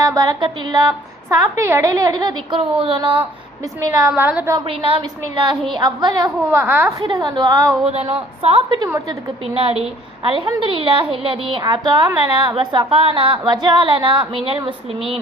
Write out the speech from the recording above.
பரக்கத்தில்லா. சாப்பிட்டு இடையில இடையில திக்ரு ஓதணும். பிஸ்மில்லா மறந்துட்டோம் அப்படின்னா பிஸ்மில்லாஹி அவ்வலஹு வ ஆஹிரஹு துஆ ஓதணும். சாப்பிட்டு முடிச்சதுக்கு பின்னாடி அல்ஹம்துலில்லாஹி அல்லதி அதாமனா வ சகானா வஜஅலனா மினல் முஸ்லிமீன்.